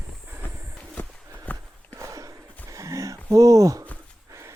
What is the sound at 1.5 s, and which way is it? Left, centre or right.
Horse, left.